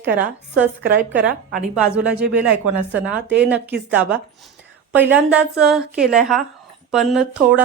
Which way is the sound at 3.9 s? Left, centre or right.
Centre.